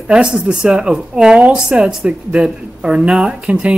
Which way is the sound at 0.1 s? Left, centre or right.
Centre.